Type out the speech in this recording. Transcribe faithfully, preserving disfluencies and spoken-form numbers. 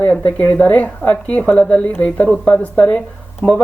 ಅಂತ ಕೇಳಿದ್ದಾರೆ. ಅಕ್ಕಿ ಹೊಲದಲ್ಲಿ ರೈತರು ಉತ್ಪಾದಿಸ್ತಾರೆ. ಮೊಬೈಲ್.